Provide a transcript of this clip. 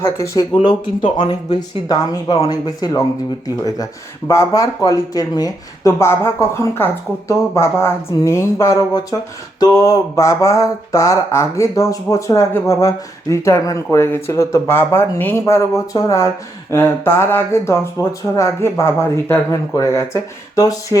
থাকে, সেগুলোও কিন্তু অনেক বেশি দামি বা অনেক বেশি লংজিভিটি হয়ে যায়। বাবার কলিগের মেয়ে, তো বাবা কখন কাজ করতো, বাবা আজ নেই 12 বছর। তো বাবা তার আগে 10 বছর আগে বাবা রিটায়ারমেন্ট করে গেছিলো। তো বাবা নেই 12 বছর, আর তার আগে 10 বছর আগে বাবা রিটায়ারমেন্ট করে গেছে। তো সে।